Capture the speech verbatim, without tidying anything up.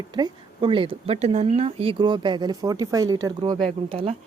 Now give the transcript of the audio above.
ಇಟ್ಟರೆ ಒಳ್ಳೆಯದು. ಬಟ್ ನನ್ನ ಈ ಗ್ರೋ ಬ್ಯಾಗಲ್ಲಿ forty five litre grow bag ಉಂಟಲ್ಲ.